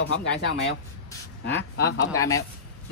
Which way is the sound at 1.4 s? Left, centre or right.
Left.